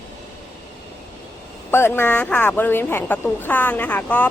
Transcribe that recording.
เปิดมาค่ะบริเวณแผงประตูข้างนะคะ ก็